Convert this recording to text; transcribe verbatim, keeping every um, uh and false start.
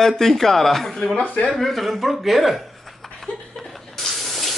Hein, cara. Tá levando a sério mesmo, tá vendo blogueira.